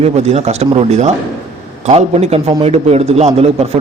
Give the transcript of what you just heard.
பார்த்தீங்கன்னா கஸ்டமர் வண்டி தான். கால் பண்ணி கன்ஃபார்ம் ஆகிட்டு போய் எடுத்துக்கலாம். அந்தளவுக்கு பர்ஃபெக்ட்.